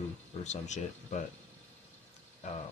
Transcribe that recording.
or some shit, but.